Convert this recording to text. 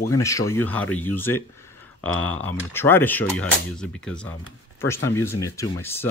We're going to show you how to use it. I'm going to try to show you how to use it because I'm first time using it too myself.